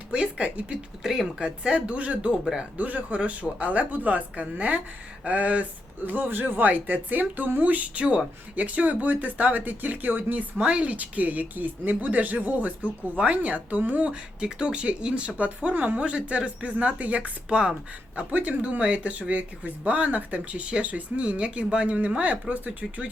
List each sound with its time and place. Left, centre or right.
0.1 s speech: right
1.0 s speech: centre
1.6 s speech: right
6.1 s speech: right
10.6 s speech: right
14.1 s speech: centre
18.2 s speech: right